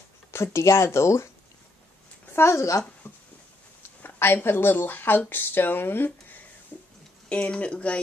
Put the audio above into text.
Put together. Further up, I put a little heartstone in the